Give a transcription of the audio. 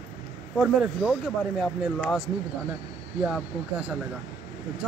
और मेरे व्लॉग के बारे में आपने लाजमी बताना है ये आपको कैसा लगा। तो।